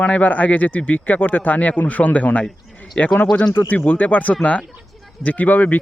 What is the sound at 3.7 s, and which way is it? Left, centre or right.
Speech, left.